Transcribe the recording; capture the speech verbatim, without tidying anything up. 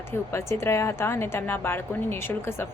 ઉપસ્થિત રહ્યા હતા અને તેમના બાળકોની નિઃશુલ્ક.